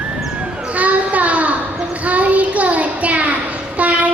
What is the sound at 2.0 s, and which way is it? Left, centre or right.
Child singing, right.